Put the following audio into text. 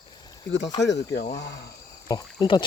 이거 다 살려둘게요. 와. 일단.